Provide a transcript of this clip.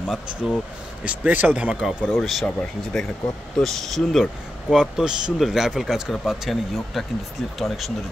মাত্র স্পেশাল ধামাকা অফার। ওরে সাবাস, নিচে দেখেন কত সুন্দর, কত সুন্দর রাইফেল কাজ করা পাচ্ছেন। ইয়োকটা কিন্তু স্লিপটা অনেক সুন্দর।